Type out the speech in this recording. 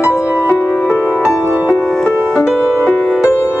(no speech)